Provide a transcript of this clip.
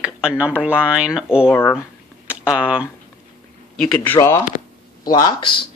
A number line, or you could draw blocks.